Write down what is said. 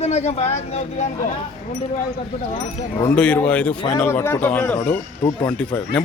225 final పట్టుకుంటాం అంటున్నాడు. 225.